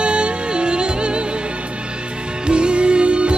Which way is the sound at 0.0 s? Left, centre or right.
Right.